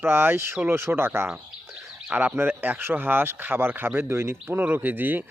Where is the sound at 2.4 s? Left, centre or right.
Right.